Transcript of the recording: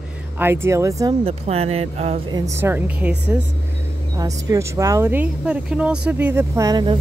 idealism, the planet of, in certain cases, spirituality, but it can also be the planet of